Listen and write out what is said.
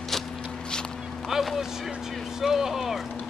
I will shoot you so hard.